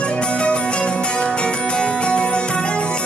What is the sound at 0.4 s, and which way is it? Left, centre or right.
Music, left.